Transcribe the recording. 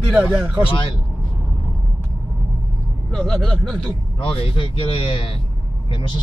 Tira ya, José. Va él. No, dale, dale, dale tú. No, que dice que quiere... Que no se